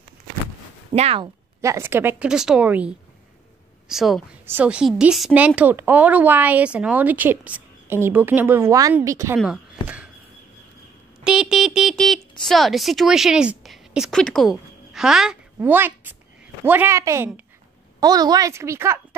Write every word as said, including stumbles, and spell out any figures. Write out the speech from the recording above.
Now, let's get back to the story. So, so he dismantled all the wires and all the chips, and he broke it with one big hammer. Teet, teet, teet, teet. Sir, the situation is, is critical. Huh? What? What happened? All the wires could be cut.